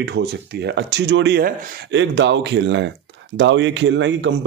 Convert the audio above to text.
हो सकती है। अच्छी जोड़ी है, एक दाव खेलना है, दाव ये खेलना है कि कंपनी।